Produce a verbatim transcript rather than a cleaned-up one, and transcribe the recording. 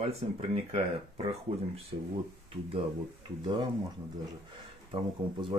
Пальцами проникая, проходимся вот туда, вот туда, можно даже тому, кому позволяет.